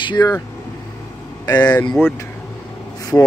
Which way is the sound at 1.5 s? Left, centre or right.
Left.